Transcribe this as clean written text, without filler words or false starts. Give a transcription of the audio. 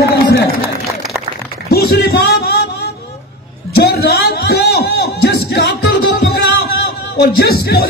है। दूसरी बात, जो रात को जिस कातिल को पकड़ा और जिस।